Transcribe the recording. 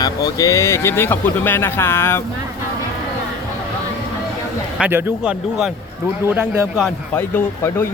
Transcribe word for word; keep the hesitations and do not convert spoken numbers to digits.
ครับโอเค คลิปนี้ขอบคุณคุณแม่นะครับ อ่ะเดี๋ยวดูก่อนดูก่อนดูดูดั้งเดิมก่อน ขออีกดูขอดูอีก